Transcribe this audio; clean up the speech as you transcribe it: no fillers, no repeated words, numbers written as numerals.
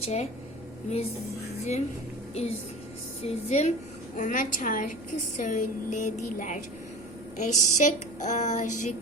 Müzüm, süzüm ona şarkı söylediler. Eşek.